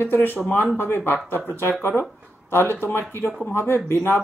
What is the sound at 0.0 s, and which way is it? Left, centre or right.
Speech, left.